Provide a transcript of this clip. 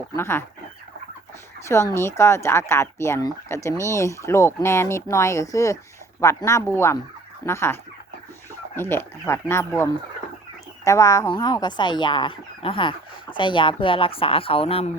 เนาะค่ะ ช่วงนี้ก็จะอากาศเปลี่ยนก็จะมีโรคแน่นิดหน่อยก็คือหวัดหน้าบวมนะคะ นี่แหละหวัดหน้าบวม แต่ว่าของเฮาก็ใส่ยานะคะใส่ยาเพื่อรักษาเขานำ